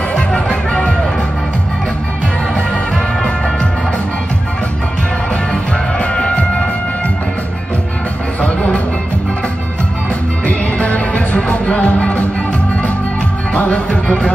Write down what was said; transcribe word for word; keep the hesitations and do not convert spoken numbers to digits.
Salgo y me empiezo a encontrar más despierto que